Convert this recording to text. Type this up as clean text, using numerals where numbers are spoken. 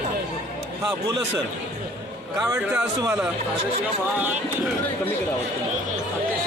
हा, बोला सर, काय वाटतं आज तुम्हाला? कार्यक्रम हा कमी करावं. अतिशय.